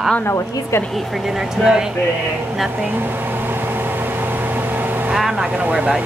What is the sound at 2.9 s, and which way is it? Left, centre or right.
Microwave oven, right.